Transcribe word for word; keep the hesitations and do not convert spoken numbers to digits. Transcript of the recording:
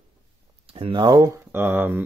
And now um,